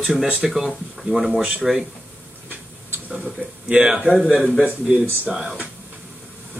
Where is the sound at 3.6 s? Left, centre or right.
Centre.